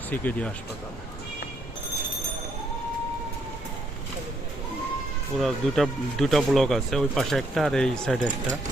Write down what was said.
CKD হাসপাতাল। পুরো দুটা ব্লক আছে, ওই পাশে একটা আর এই সাইডে একটা।